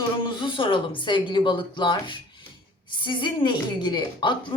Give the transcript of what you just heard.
Sorumuzu soralım sevgili balıklar. Sizinle ilgili aklınıza